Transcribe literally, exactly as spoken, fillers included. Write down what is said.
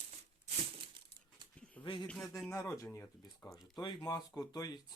Вигідне день народження, я тобі скажу. Той маску, той.